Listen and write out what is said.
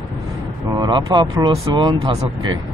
라파 플러스 원 5개.